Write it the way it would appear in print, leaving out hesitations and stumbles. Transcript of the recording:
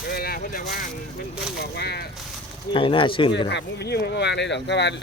เวลาเพิ่นจะว่างเพิ่นบอกว่า ให้หน้าชื่นกัน ครับผมมีเพิ่นบ่ว่าเลยดอกแต่ว่า